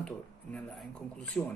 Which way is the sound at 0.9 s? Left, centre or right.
Centre.